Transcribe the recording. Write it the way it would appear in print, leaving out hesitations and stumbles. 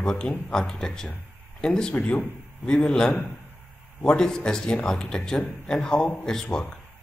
Networking architecture. In this video, we will learn what is SDN architecture and how it's work.